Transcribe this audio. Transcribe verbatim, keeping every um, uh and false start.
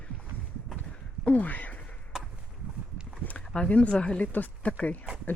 Ой. А він взагалі-то такий.